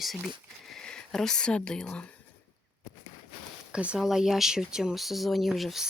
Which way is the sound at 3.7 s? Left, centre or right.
Right.